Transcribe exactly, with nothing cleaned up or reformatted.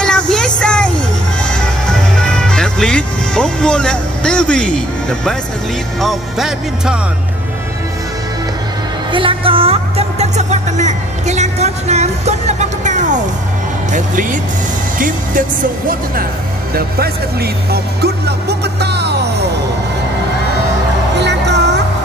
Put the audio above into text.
ឡាវាយសី Athlete Ong Wolek Devi, the best athlete of badminton. កីឡាករកឹមទឹកសវឌ្ឍនៈកីឡាករឆ្នើមគុនល្បុក្កតោ Athlete Kim Tek Sowatana, the best athlete of Kun Labukatao. កីឡាករ។